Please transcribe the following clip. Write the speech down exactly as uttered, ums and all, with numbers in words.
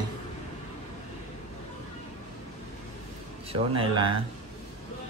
Số này là.